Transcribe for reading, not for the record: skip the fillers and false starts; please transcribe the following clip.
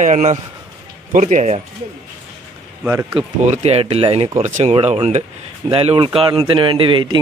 അണ്ണ പൂർത്തിയായ വർക്ക് പൂർത്തിയായിട്ടില്ല, ഇനി കുറച്ചും കൂടെ ഉണ്ട്. എന്തായാലും ഉദ്ഘാടനത്തിന് വേണ്ടി വെയിറ്റിംഗ്.